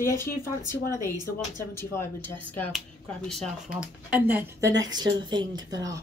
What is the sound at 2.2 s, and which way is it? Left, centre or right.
Speech, centre.